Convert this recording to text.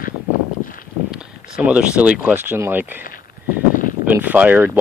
Some other silly question like, been fired.